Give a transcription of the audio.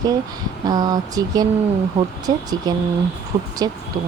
Chicken হচ্ছে, chicken ফুটছে। তো।